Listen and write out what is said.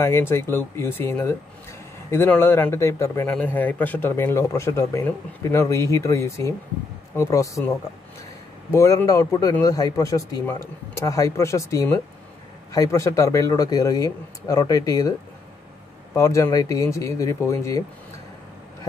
Rankine cycle use ചെയ്യുന്നത്. ഇതിനുള്ളത് രണ്ട് type ടർബൈനാണ്, high pressure turbine, low pressure ടർബൈനും. പിന്നെ റീഹീറ്റർ യൂസ് ചെയ്യും. നമുക്ക് പ്രോസസ്സ് നോക്കാം. ബോയിലറിന്റെ ഔട്ട്പുട്ട് വരുന്നത് ഹൈ പ്രഷർ സ്റ്റീമാണ്. ആ high pressure steam high pressure ടർബൈനിലൂടെ കയറുകയും റൊട്ടേറ്റ് ചെയ്ത് പവർ ജനറേറ്റ് ചെയ്യുകയും ചെയ്യും, ഇതുവഴി പോവുകയും ചെയ്യും.